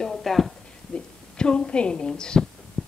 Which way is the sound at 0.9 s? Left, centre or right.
Centre.